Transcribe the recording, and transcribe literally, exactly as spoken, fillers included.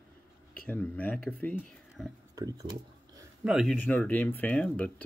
Ken McAfee. Pretty cool. I'm not a huge Notre Dame fan, but